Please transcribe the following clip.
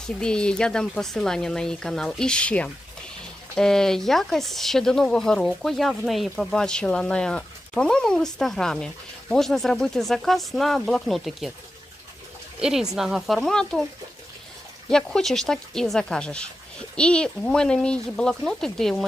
Ідеї, я дам посилання на її канал. І ще якось ще до Нового року я в неї побачила по-моєму, в інстаграмі можна зробити заказ на блокнотики різного формату. Як хочеш, так і закажеш. І в мене мій блокнотик, де в